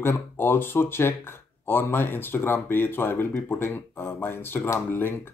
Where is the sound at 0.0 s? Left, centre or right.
Left.